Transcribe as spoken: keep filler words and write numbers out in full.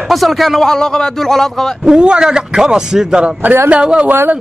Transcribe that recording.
Qosolkeenna waxaa loo qabaa duul colaad qaba. Wagaga kaba sii daran. Aryaadhaha waa waalan.